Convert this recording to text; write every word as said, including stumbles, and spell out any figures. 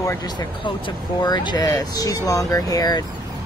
Gorgeous. Their coats are gorgeous. She's longer haired.